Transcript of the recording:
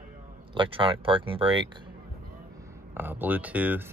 Electronic parking brake, Bluetooth.